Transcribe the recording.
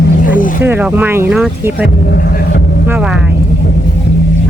อันนี้คือดอกไม้เนาะที่เพิ่น มาไหว้